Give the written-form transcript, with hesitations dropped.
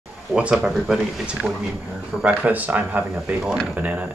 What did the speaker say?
What's up, everybody? It's your boy Meme here. For breakfast, I'm having a bagel and a banana.